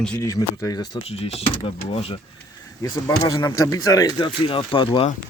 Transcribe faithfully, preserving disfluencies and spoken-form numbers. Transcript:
Jeździliśmy tutaj ze sto trzydzieści chyba było, że jest obawa, że nam tablica rejestracyjna odpadła.